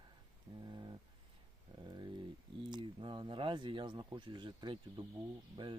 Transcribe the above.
І наразі я знаходжусь вже третю добу без.